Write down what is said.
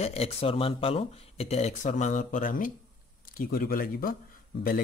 এক্সৰ মান পালোঁ। এতিয়া এক্সৰ মানৰ পৰা আমি কি কৰিব লাগিব? বেলেগ।